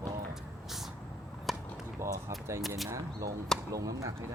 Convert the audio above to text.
พี่บอครับใจเย็นนะ ลงน้ำหนักให้ได้